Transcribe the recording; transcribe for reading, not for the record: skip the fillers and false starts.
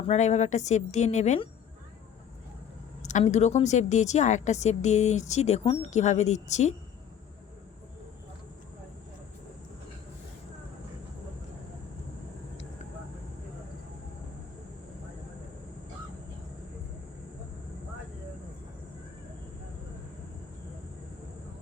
আপনারা এভাবে একটা শেপ দিয়ে নেবেন। আমি দুরকম শেপ দিয়েছি, আর একটা শেপ দিয়ে দিচ্ছি, দেখুন কিভাবে দিচ্ছি।